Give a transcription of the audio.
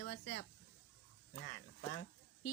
ว่าแซ่บ นั่นฟัง